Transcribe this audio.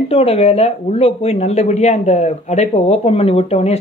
ஸ்டென்ட்டோட வேலை உள்ளே போய் நல்லபடியாக அந்த அடைப்பை ஓப்பன் பண்ணி விட்டோடனே.